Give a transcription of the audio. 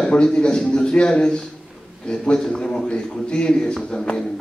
Las políticas industriales, que después tendremos que discutir, y eso también.